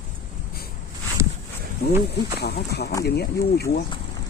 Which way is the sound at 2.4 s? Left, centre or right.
Left.